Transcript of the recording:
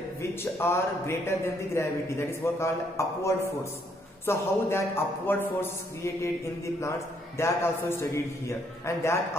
Which are greater than the gravity, that is what called upward force. So how that upward force is created in the plants, that also studied here, and that.